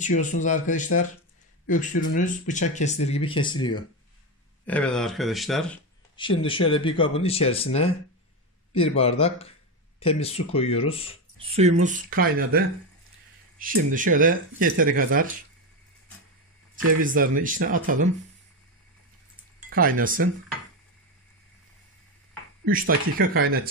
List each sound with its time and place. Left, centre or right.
0.0 s speech: left; by 5.8 s centre
6.1 s speech: centre
8.7 s speech: centre
11.3 s speech: centre
17.0 s speech: right
19.7 s speech: right
22.7 s speech: right